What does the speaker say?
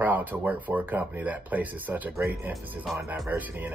Proud to work for a company that places such a great emphasis on diversity and